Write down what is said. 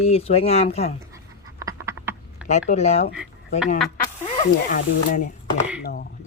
สวยงามค่ะ หลายต้นแล้ว สวยงาม นี่ดูนะเนี่ยหน่อ